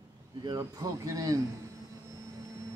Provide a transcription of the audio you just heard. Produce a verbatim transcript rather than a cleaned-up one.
You gotta poke it in.